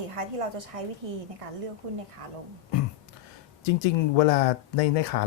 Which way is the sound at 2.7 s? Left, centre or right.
Left.